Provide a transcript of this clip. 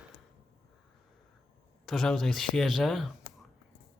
To, że auto jest świeże.